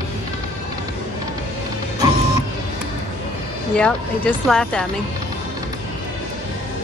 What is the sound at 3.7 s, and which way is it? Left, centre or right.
Speech, centre.